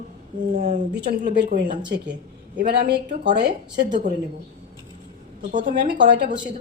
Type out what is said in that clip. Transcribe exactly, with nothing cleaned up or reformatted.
বিচনগুলো বের করে নিলাম ছেঁকে। এবার আমি একটু কড়াইয়ে সেদ্ধ করে নেব। তো প্রথমে আমি কড়াইটা বসিয়ে দেবো।